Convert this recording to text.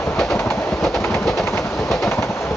(no speech)